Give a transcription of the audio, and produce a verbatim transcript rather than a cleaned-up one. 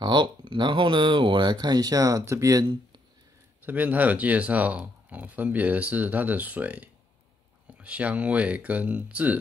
好，然后呢，我来看一下这边，这边它有介绍哦，分别是它的水、香味跟制。